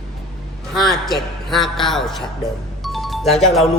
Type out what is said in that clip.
57 59 ชัดเดิม หลังจากเรา